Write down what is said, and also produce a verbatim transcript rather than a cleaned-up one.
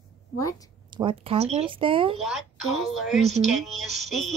What? What colors there? What colors Mhm. can you see?